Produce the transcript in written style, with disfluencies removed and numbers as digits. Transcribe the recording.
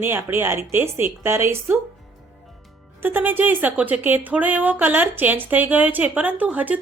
આપણે આ રીતે શેકતા રહીશું. તો તમે જોઈ શકો છો કે થોડો એવો કલર ચેન્જ થઈ ગયો છે, પરંતુ હજુ